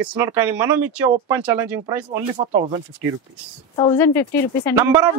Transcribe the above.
ఇస్తున్నారు. కానీ మనం ఇచ్చే open challenging price only for ₹1050. ₹1050 అండి. Number of.